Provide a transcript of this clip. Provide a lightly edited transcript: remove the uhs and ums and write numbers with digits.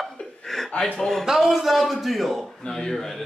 I told him. That was not the deal. No, you're right.